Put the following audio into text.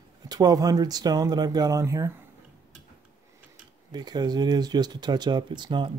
A 1200 stone that I've got on here, because it is just a touch up. It's not